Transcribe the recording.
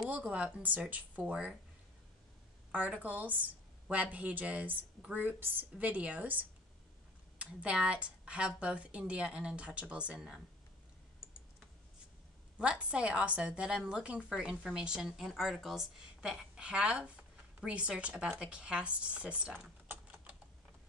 We'll go out and search for articles, web pages, groups, videos that have both India and Untouchables in them. Let's say also that I'm looking for information and articles that have research about the caste system.